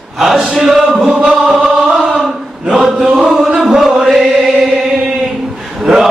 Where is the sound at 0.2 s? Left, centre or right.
Centre.